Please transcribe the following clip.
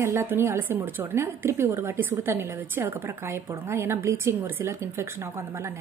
எல்லா துணியும் அலசி முடிச்ச உடனே திருப்பி ஒரு வாட்டி சுடு தண்ணியில் வச்சு அதுக்கப்புறம் காய போடுங்க. ஏன்னா ப்ளீச்சிங் ஒரு சிலருக்கு இன்ஃபெக்ஷன் ஆகும், அந்த மாதிரிலாம்.